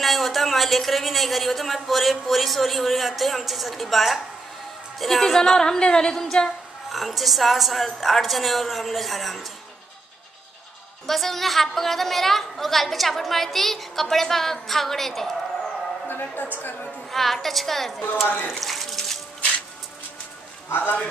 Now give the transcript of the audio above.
नाही होता, माझे लेकरं बी नाही घरी होते, माझे पोरे पोरी सोरी होरी होते आमची सगळी बाया. किती जणांवर हमले झाले तुमच्या? आमचे 6, 7, 8 जणांवर हमला झाला आमच्या. बस उन्होंने हाथ पकड़ा था मेरा और गाल पे चापट मारी थी, कपड़े फाड़े थे। गलत टच कर रहे थे। हाँ, टच कर रहे थे।